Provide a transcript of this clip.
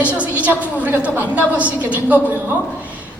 계셔서 이 작품을 우리가 또 만나볼 수 있게 된 거고요.